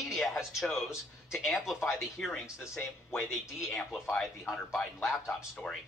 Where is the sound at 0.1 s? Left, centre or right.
Centre.